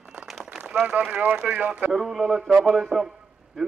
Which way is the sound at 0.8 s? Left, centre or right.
Right.